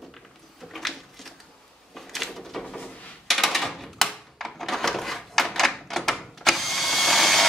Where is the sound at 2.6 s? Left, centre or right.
Left.